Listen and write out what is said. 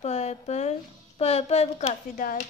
Purple, purple काफ़ी dark.